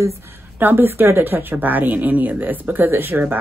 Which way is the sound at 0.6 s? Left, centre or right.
Right.